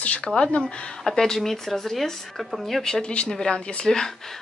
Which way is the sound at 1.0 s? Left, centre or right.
Centre.